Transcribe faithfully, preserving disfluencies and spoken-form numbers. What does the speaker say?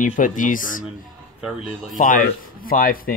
You put these German, very little five English. Five things.